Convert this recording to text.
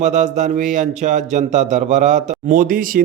अंबादास दानवे यांच्या जनता दरबारात मोदी.